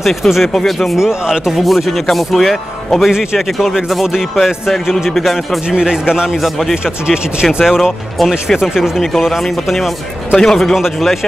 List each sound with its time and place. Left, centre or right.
0.0 s speech: centre
0.9 s speech: centre
1.5 s speech: centre
5.7 s speech: centre
7.5 s speech: centre
9.4 s speech: centre
10.3 s speech: centre
10.7 s speech: centre